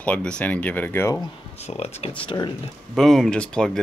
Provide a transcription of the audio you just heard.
Plug this in and give it a go. So let's get started. Boom, just plugged it.